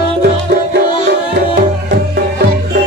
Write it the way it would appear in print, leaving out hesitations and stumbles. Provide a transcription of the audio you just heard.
(no speech)